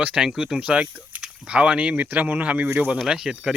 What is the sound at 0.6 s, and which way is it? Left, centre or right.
Speech, right.